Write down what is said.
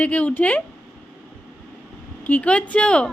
থেকে উঠে কি করছো?